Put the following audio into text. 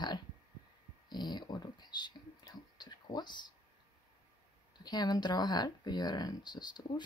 Här. Och då kanske jag vill ha turkos. Då kan jag även dra här och göra den så stor.